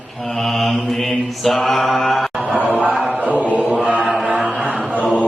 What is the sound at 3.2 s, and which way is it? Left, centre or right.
Chant, right.